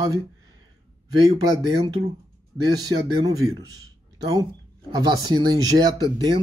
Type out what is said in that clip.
Veio para dentro desse adenovírus. Então, a vacina injeta dentro.